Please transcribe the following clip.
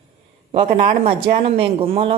ఒకనాడు మధ్యాహ్నం మేము గుమ్మంలో